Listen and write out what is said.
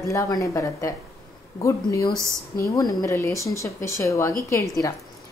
ಬದಲಾವಣೆ ಬರುತ್ತೆ. Good news ನೀವು ನಿಮ್ಮ ರಿಲೇಷನ್ಶಿಪ್ ವಿಷಯವಾಗಿ ಕೇಳ್ತೀರಾ.